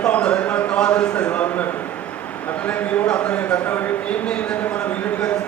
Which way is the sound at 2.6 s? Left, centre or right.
Left.